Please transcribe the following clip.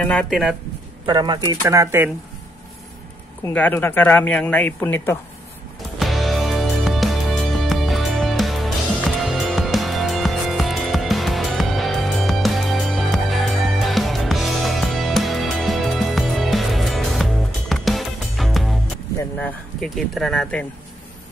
Natin at para makita natin kung gaano na karami ang naipon nito. Yan na, kikita na natin.